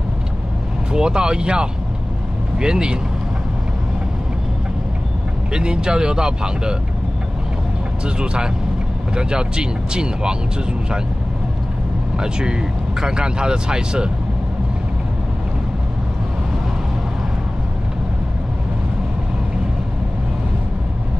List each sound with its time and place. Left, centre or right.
0.9 s speech: centre
5.5 s speech: right
8.0 s speech: right
12.2 s speech: right